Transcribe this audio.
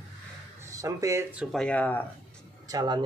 Sempit supaya jalannya.